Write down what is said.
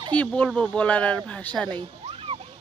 কি বলবো, বলার আর ভাষা নেই।